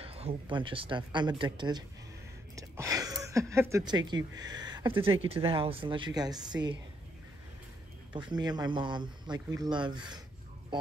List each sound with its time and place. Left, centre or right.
0.0 s speech: right
8.1 s speech: centre